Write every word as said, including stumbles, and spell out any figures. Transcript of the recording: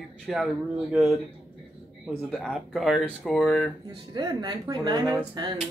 She had a really good, was it the APGAR score? Yes, she did. nine point nine out of ten.